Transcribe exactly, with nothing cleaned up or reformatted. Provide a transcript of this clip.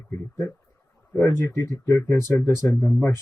Birlikte. Öncelikle dikdörtgensel desenden başlayalım.